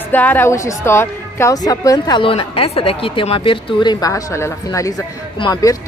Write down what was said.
Da Araújo Store, calça pantalona. Essa daqui tem uma abertura embaixo, olha, ela finaliza com uma abertura.